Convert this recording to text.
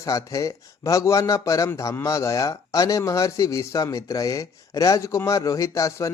સાથે ભગવાનના પરમધામમાં ગયા અને મહર્ષિ વિશ્વામિત્રએ રાજકુમાર રોહિતાશ્વને.